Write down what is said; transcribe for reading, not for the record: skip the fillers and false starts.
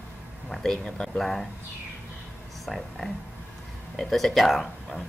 Các bạn tìm cho tôi là save as. Thì tôi sẽ chọn.